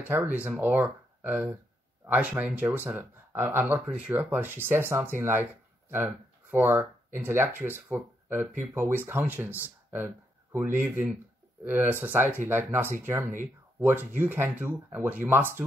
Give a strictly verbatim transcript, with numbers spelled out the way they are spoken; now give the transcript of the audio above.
Terrorism or uh, Eichmann in Jerusalem. I, I'm not pretty sure, but she said something like, um, for intellectuals, for uh, people with conscience uh, who live in a society like Nazi Germany, what you can do and what you must do.